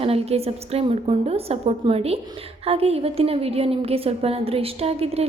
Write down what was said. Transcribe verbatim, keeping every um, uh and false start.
ಚಾನಲ್ಗೆ ಸಬ್ಸ್ಕ್ರೈಬ್ ಮಾಡಿಕೊಂಡು ಸಪೋರ್ಟ್ ಮಾಡಿ. ಹಾಗೆ ಇವತ್ತಿನ ವಿಡಿಯೋ ನಿಮಗೆ ಸ್ವಲ್ಪನಾದರೂ ಇಷ್ಟ ಆಗಿದ್ದರೆ.